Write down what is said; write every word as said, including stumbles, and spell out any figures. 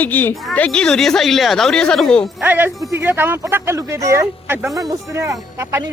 কি তই কি ধৰি আছা? এইগিলা দাউৰি আছা দেখো। এই গাইছ, পুঠি গিলা তামাম পটাককে লুকাই দিয়ে। একদম বস্তু নে পানী।